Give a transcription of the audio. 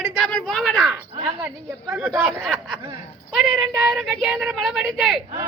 எடுக்காமல் போவனா? ஏங்க நீங்க எப்ப 12,000 கஜேந்திர பலம் அடித்து.